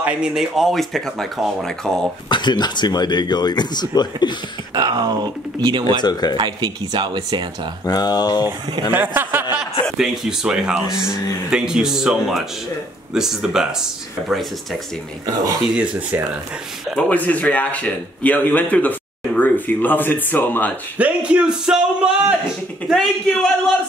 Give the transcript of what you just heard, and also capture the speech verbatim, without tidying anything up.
I mean, they always pick up my call when I call. I did not see my day going this way. Oh, you know what? It's okay. I think he's out with Santa. Oh, that makes sense. Thank you, Sway House. Thank you so much. This is the best. Bryce is texting me. Oh. He is with Santa. What was his reaction? Yo, he went through the f***ing roof. He loves it so much. Thank you so much! Thank you! I love